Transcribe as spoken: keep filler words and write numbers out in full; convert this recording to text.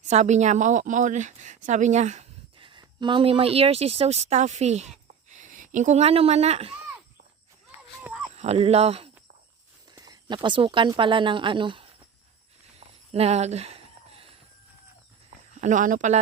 Sabi niya, mao, mao, sabi niya, "Mommy, my ears is so stuffy." Ingko nga naman na. Hala. Napasukan pala ng ano. Nag, ano-ano pala.